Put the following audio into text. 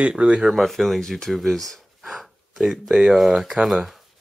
It really hurt my feelings, YouTube, is they kind of